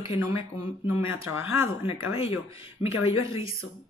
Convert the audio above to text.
Que no me ha trabajado en el cabello. Mi cabello es rizo.